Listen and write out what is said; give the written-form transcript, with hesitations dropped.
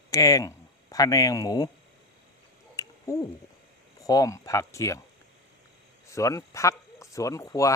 แกงพะแนงหมู อู้ พร้อมผักเคียง สวนผักสวนครัว